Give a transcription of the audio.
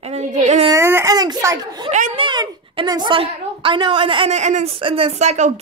And then Psycho, and then Psycho, I know, and then Psycho.